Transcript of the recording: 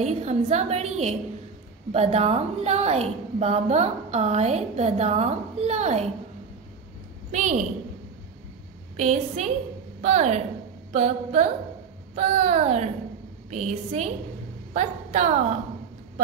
अलिफ हमज़ा बड़ी ए, बादाम लाए, बाबा आए बादाम लाए। पे, पे से पर, प प पर। पे से पत्ता।